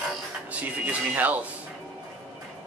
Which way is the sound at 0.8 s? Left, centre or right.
Centre.